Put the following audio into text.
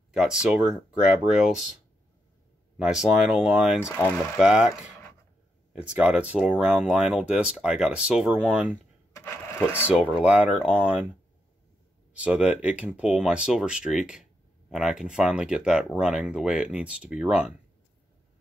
Got silver grab rails, nice Lionel lines on the back. It's got its little round Lionel disc. I got a silver one, put silver ladder on so that it can pull my Silverstreak and I can finally get that running the way it needs to be run.